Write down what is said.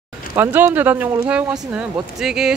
완전 재단용으로 사용하시는 멋지게.